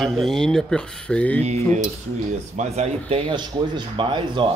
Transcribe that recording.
Linha, perfeito. Isso, isso. Mas aí tem as coisas mais, ó.